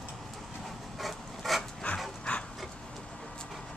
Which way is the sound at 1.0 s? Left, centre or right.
Centre.